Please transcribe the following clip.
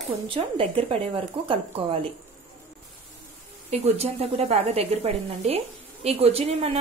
కొంచెం దగ్గర పడే వరకు కలుపుకోవాలి. ఈ గుజ్జు అంతా కూడా బాగా దగ్గర పడిందండి. ఈ గుజ్జుని మనం